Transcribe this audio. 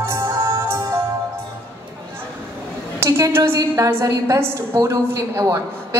Tikendrajit Narzary Best Bodo Film Award. Bay.